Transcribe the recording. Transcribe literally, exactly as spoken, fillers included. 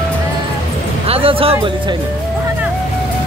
आज छ, भोलि छैन।